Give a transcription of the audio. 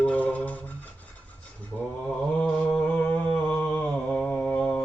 Слава.